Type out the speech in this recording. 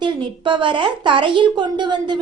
நிற்பவரை தரையில் கொண்டு வந்து.